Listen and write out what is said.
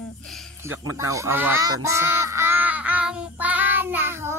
Diak met naaw-awatan sa. Mahaba pa ang panahon.